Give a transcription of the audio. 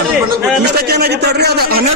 Mistake ಏನಾಗಿತ್ತು ಹೇಳ್ರಿ, ಅದು.